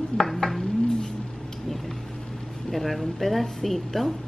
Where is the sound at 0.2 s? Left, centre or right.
Centre.